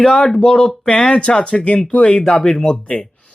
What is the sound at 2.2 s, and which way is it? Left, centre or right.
Speech, centre.